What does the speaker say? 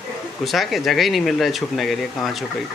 घुसा के जगह ही नहीं मिल रहा है छुपने के लिए, कहाँ छुपेगी।